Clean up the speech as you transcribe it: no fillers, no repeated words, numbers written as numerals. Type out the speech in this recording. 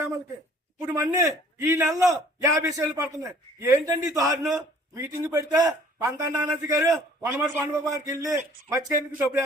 గ్రామాలకి. ఇప్పుడు మళ్ళీ ఈ నెలలో 50 సేలు పడుతున్నాయి. ఏంటండి దారుణం? మీటింగ్ పెడితే పంతా నానాజీ గారు వనమాడి కొండబాబు గారికి వెళ్ళి మత్స్యకారులకి డబ్బులు.